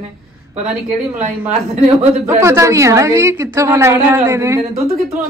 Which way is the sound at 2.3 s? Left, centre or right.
Centre.